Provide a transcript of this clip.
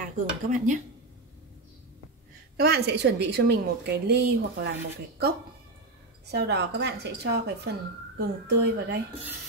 Gừng các bạn nhé. Các bạn sẽ chuẩn bị cho mình một cái ly hoặc là một cái cốc. Sau đó các bạn sẽ cho cái phần gừng tươi vào đây.